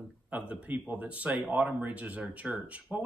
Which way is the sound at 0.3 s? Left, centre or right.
Right.